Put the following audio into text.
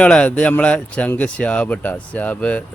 ഇത് നമ്മളെ ചങ്ക് ശ്യാബ് കേട്ടോ. ശ്യാബ്.